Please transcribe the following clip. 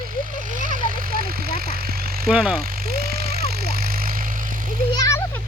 কোন না।